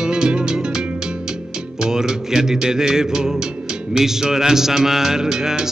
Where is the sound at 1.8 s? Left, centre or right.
Centre.